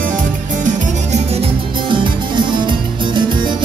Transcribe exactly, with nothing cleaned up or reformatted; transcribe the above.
(no speech)